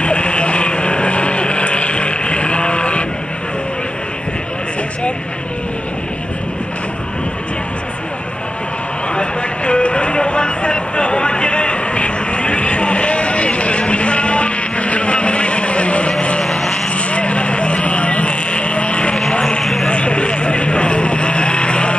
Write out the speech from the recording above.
On attaque le numéro 27, Romain Quéré.